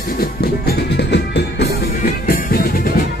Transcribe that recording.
(no speech)